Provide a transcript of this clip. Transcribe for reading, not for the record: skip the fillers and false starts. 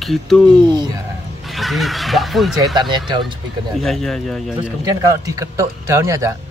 Gitu. Iya. Jadi nggak full jahitannya daun spikennya. Iya. Terus kemudian kalau diketuk daunnya, Cak.